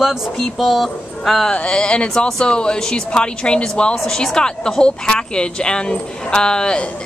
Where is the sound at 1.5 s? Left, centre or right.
Left.